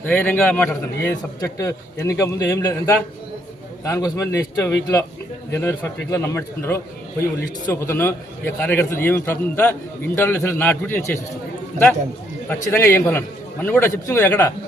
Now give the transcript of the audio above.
ధైర్యంగా మాట్లాడుతాను. ఏ సబ్జెక్ట్ ఎన్నిక ముందు ఏం లేదు ఎంత. దానికోసమే నెక్స్ట్ వీక్లో జనవరి ఫస్ట్ వీక్లో నమ్మట్టుకున్నారు. పోయి లిస్ట్ చూపుతాను. ఈ కార్యకర్తలు ఏమి ప్రాబ్లం ఉందా ఇంటర్నల్ నా డ్యూటీ నేను చేసి వస్తాను. ఎంత ఖచ్చితంగా ఏం కొనాను. మొన్న కూడా చెప్తుంది కదా ఎక్కడ.